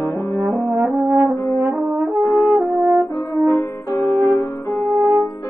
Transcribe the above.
(no speech)